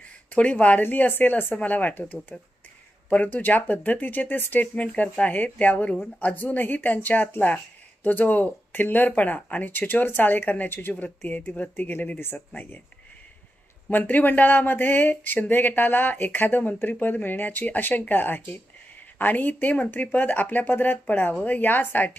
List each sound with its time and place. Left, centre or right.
0.3 s speech: left
13.8 s speech: left